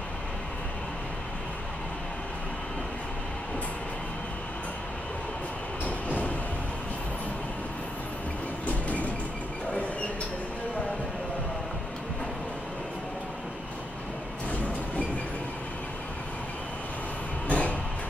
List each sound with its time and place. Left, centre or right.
5.9 s vehicle: left
8.6 s train: left
17.5 s a sound: left